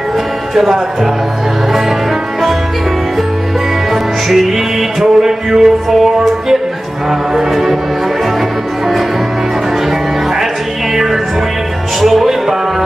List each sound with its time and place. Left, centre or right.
3.9 s music: centre
5.0 s music: centre